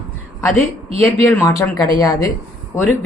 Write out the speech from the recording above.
அது இயற்பியல் மாற்றம் கிடையாது, ஒரு.